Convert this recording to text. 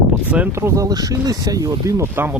По центру залишилися і один отам.